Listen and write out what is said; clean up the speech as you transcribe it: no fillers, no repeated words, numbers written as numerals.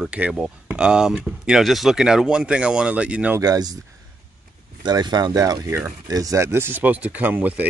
Cable. You know, just looking at it, one thing I want to let you know, guys, that I found out here is that this is supposed to come with